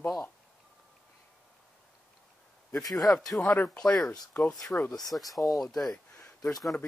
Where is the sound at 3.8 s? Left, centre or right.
Centre.